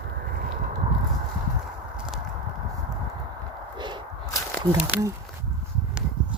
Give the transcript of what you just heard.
ดอกหนึ่ง